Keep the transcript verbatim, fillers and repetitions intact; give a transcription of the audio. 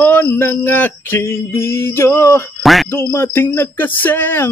Ng aking video. Dumating na kasi ang